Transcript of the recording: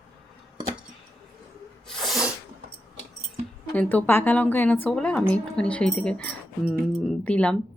তো পাকা লঙ্কা এনেছো বলে আমি একটুখানি সেই থেকে দিলাম।